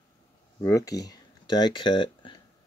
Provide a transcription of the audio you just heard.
Rookie die cut.